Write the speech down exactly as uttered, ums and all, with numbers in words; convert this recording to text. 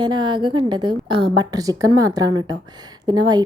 ഞാൻ ആകെ കണ്ടത് ബട്ടർ ചിക്കൻ മാത്രമാണ് കേട്ടോ. പിന്നെ വൈറ്റ്.